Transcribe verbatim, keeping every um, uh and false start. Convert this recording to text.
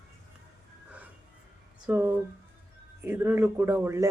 So ಇದರಲ್ಲೂ ಕೂಡ ಒಳ್ಳೆ.